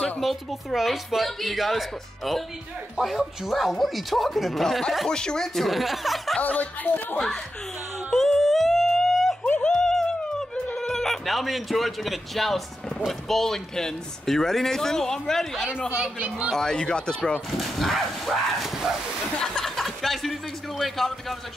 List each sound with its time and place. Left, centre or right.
0.2 s a woman's voice: centre
5.0 s a man's voice: centre
5.7 s a woman's voice: centre
6.4 s speech: left
8.1 s yodeling: centre
9.6 s music: centre
13.3 s a man's voice: centre
16.0 s a man's voice: right
16.4 s speech: centre
17.5 s speech: centre
19.6 s speech: centre